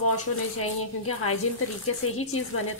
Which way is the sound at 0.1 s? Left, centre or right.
Left.